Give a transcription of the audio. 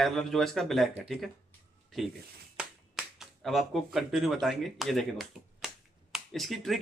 Colour जो है इसका ब्लैक है, ठीक है, ठीक है। अब आपको कंटिन्यू बताएंगे। ये देखें दोस्तों, इसकी ट्रिक।